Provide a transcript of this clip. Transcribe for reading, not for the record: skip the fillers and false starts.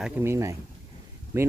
Cái miếng này.